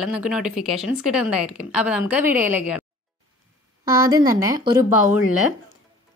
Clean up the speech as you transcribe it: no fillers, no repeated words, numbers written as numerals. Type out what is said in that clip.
നിങ്ങൾക്ക് നോട്ടിഫിക്കേഷൻസ് കിട്ടുന്നതായിരിക്കും. അപ്പോൾ നമുക്ക് വീഡിയോയിലേക്ക്. ആദ്യം തന്നെ ഒരു ബൗളിൽ